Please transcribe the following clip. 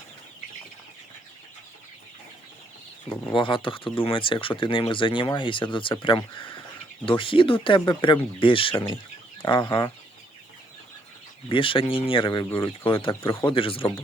Бо багато хто думає, це якщо ти ними займаєшся, то це прям дохід у тебе прям бешеный. Ага. Бешені нерви беруть, коли так приходиш з роботи.